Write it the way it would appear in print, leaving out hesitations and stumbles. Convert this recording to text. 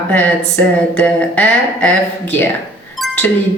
B, C, D, E, F, G. Czyli